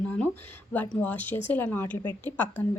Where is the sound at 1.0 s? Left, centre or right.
Centre.